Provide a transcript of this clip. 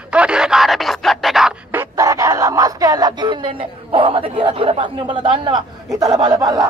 පොඩි එකාට බිස්කට් එකක්, බිත්තර කෑල්ලක්, මස් කෑල්ලක් ගිහින් දෙන්නේ කොහොමද කියලා තියෙන ප්‍රශ්නේ උඹලා දන්නවා. හිතලා බලපල්ලා.